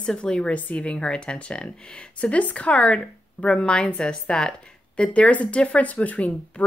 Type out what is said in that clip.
Receiving her attention. So this card reminds us that there is a difference between